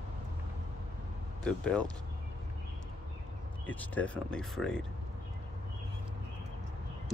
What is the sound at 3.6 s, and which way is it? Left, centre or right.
Speech, centre.